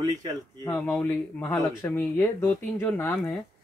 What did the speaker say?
चलती है। हाँ, मौली, महालक्ष्मी, ये दो तीन जो नाम है।